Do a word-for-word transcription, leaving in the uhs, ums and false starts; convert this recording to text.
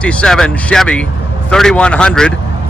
sixty-seven Chevy thirty-one hundred.